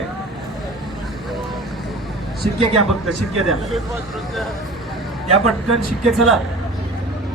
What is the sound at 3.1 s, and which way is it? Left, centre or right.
Speech, centre.